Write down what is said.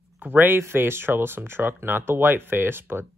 Gray face Troublesome Truck, not the white face, but